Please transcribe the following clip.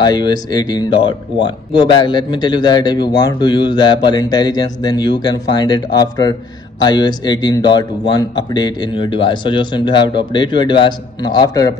iOS 18.1. Go back, let me tell you that if you want to use the Apple Intelligence, then you can find it after iOS 18.1 update in your device. So just simply have to update your device. Now after